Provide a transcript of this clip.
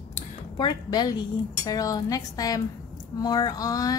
Pork belly. Pero next time, more on.